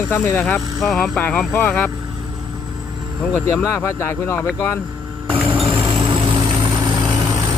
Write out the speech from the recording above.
ซ้ำนี่นะครับข้อหอมปากหอมคอครับ ผมก็เตรียมล่าพระจากพี่น้องไปก่อน